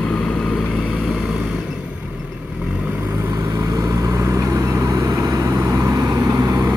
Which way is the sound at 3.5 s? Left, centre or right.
Right.